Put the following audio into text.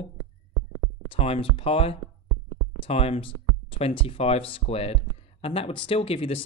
Times pi times 25 squared, and that would still give you the